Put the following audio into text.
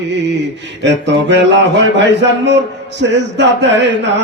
এত বেলা হয় ভাইজান মোর সেজদা দেয় না।